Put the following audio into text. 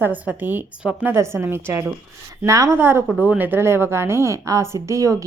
సరస్వతి స్వప్న దర్శనమిచ్చాడు. నామధారకుడు నిద్రలేవగానే ఆ సిద్ధియోగి.